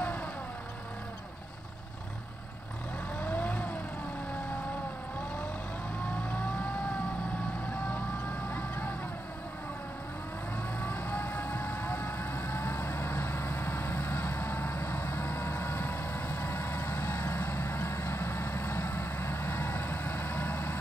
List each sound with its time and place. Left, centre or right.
0.0 s vehicle: left
3.2 s vehicle: left
6.2 s vehicle: left
8.5 s vehicle: left
10.8 s vehicle: left